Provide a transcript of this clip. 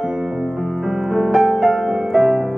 (no speech)